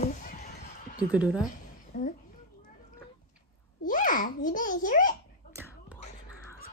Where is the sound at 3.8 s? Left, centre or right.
Left.